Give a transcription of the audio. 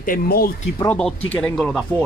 Molti prodotti che vengono da fuori.